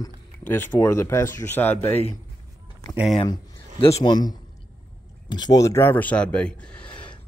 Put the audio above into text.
is for the passenger side bay, and this one is for the driver's side bay.